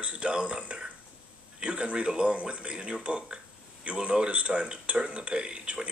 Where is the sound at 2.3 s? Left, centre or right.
Right.